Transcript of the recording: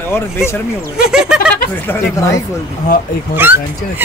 और बेशर्मी हो गई। હા, એક મારો ફ્રેન્ડ છે ને.